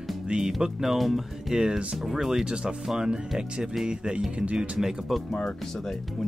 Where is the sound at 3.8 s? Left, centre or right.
Right.